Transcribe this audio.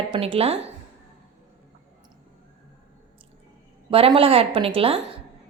Add பண்ணிக்கலாம். வரமிளகா add பண்ணிக்கலாம்.